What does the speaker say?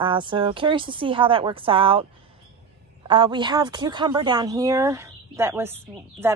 So curious to see how that works out. We have cucumber down here that